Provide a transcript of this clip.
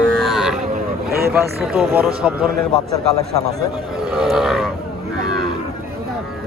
এবার ছোট বড় সব ধরনের বাচ্চার কালেকশন আছে।